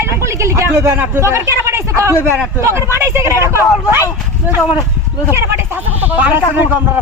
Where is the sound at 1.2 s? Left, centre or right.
Right.